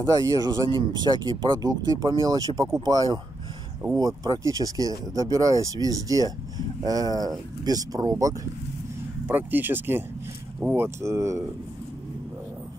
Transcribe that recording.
Иногда езжу за ним, всякие продукты по мелочи покупаю. Вот, практически добираясь везде без пробок. Практически. Вот.